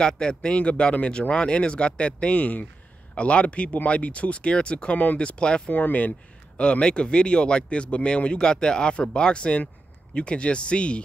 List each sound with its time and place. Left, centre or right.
0.0 s speech: centre
5.7 s speech: left